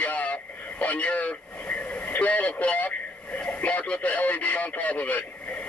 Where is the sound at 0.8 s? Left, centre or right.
Left.